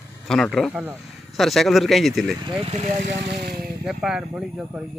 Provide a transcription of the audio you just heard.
ଥନଟର? ଥନଟ। Sir, cycle ଧରି କାହିଁ ଯାଇଥିଲେ? ଯାଇଥିଲି ଆଜ୍ଞା, ମୁଇଁ ବେପାର ବାଣିଜ୍ୟ କରି।